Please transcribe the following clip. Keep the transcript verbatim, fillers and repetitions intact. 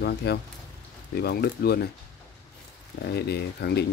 Các bác theo dây bóng đứt luôn này. Đấy, để khẳng định.